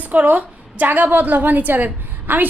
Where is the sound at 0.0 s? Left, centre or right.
Right.